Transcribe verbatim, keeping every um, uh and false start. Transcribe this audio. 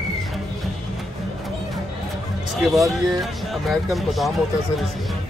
इसके बाद ये अमेरिकन बादाम होता है सर इसमें।